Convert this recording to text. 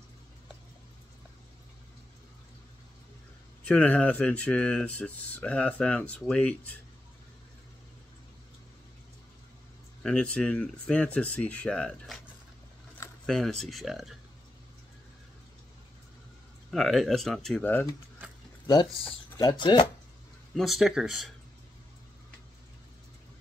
2.5 inches, it's a half ounce weight, and it's in Fantasy Shad. Fantasy Shad. Alright, that's not too bad. That's it. No stickers.